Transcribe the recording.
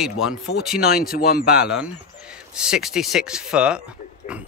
One 49 to 1 balun, 66 foot.